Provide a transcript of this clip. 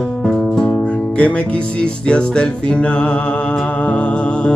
Que me quisiste hasta el final.